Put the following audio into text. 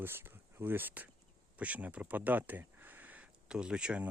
Лист почне пропадати, то, звичайно,